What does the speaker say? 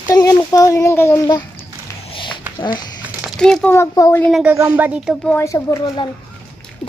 Gusto niya magpahuli ng gagamba. Gusto niyo po magpahuli ng gagamba, dito po kayo sa Borulan.